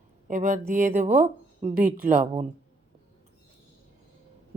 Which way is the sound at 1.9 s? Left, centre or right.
Right.